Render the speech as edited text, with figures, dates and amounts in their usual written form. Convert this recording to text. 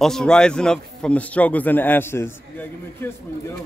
Us rising up from the struggles and the ashes. You gotta give me a kiss when you get over.